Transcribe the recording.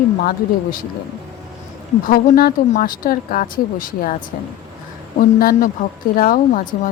মাদুরে বসিলেন। ভবনাথ ও master কাছে বসিয়া আছেন। অন্যান্য ভক্তেরাও মাঝে মাঝে।